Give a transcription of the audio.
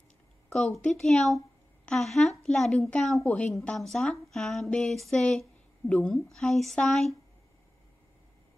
Câu tiếp theo, AH là đường cao của hình tam giác ABC, đúng hay sai?